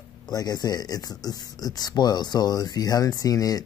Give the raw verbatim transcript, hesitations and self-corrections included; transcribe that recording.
Like I said, it's, it's, it's spoiled. So if you haven't seen it,